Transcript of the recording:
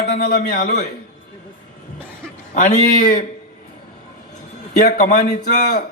उद्घाटनाला मी आलोय आणि या कमानीचं.